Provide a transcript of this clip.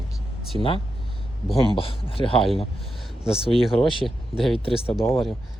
Ціна бомба, реально. За свої гроші 9300 доларів.